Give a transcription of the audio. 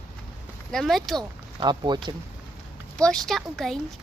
На метро. А потім? Пошта.